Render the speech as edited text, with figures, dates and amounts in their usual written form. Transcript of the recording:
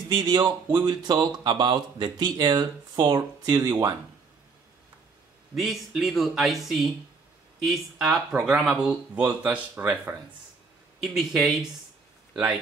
Video we will talk about the TL431. This little IC is a programmable voltage reference. It behaves like